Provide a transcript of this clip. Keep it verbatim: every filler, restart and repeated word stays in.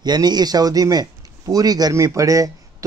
यानी इस अवधि में पूरी गर्मी पड़े। तो।